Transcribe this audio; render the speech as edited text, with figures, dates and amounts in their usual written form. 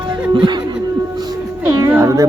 Aro de.